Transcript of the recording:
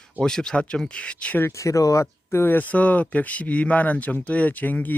54.7kW에서 112만원 정도의 전기.